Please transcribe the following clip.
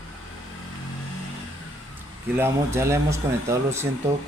Aquí ya le hemos conectado los 100.